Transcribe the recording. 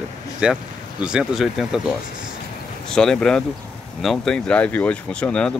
Certo? 280 doses. Só lembrando, não tem drive hoje funcionando.